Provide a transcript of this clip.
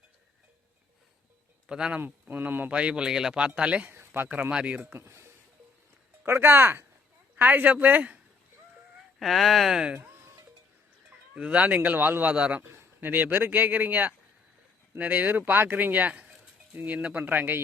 இப்போ தான் நம்ம பைய பிள்ளைகளை பார்த்தாலே பார்க்குற மாதிரி இருக்கும். கொடுக்கா ஹாய் சப்பு. இதுதான் எங்கள் வாழ்வாதாரம். நிறைய பேர் கேட்குறீங்க, நிறைய பேர் பார்க்குறீங்க, இவங்க என்ன பண்ணுறாங்க.